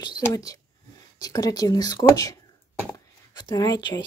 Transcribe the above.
Использовать декоративный скотч. Вторая часть.